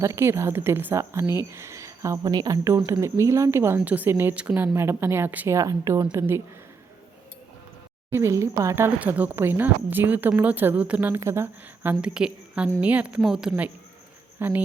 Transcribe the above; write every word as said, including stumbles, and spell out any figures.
అందరికీ రాదు తెలుసా అని అవని అంటూ ఉంటుంది. మీలాంటి వాళ్ళని చూసి నేర్చుకున్నాను మేడం అని అక్షయ అంటూ ఉంటుంది. వెళ్ళి పాఠాలు చదవకపోయినా జీవితంలో చదువుతున్నాను కదా, అందుకే అన్నీ అర్థమవుతున్నాయి అని.